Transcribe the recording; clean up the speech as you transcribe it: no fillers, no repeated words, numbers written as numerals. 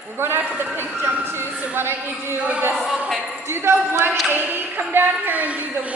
We're going out to the pink jump too, so why don't you do this? Okay. Do the 180, come down here and do the